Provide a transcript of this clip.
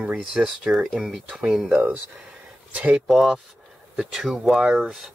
Resistor in between those. Tape off the two wires.